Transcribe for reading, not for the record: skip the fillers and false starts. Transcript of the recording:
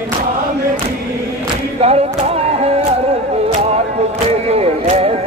करता है अर्ज़ आपसे ये।